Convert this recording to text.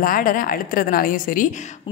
பிளாடரை அழுத்துறதுனாலையும் சரி.